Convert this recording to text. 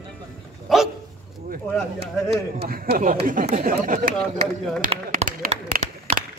اوئے یار۔